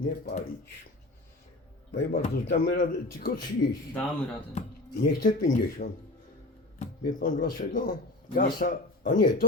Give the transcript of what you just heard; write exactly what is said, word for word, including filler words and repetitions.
Nie palić. Panie Bartosz, damy radę tylko trzydzieści. Damy radę. Nie chcę pięćdziesiąt. Wie pan dlaczego? Kasa. A nie, to.